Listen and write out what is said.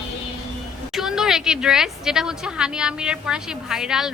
সুন্দর একটি ড্রেস, যেটা হচ্ছে হানিয়া আমিরের পরা সেই ভাইরাল।